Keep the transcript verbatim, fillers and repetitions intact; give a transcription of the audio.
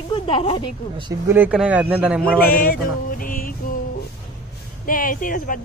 సిగ్గుందారా నీకు? సిగ్గు లేకనే కదా నేను దాని ఎమ్మడి లేదు నీకు. నేనైతే ఈరోజు.